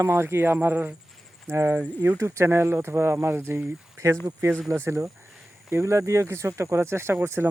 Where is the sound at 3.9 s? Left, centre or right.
Right.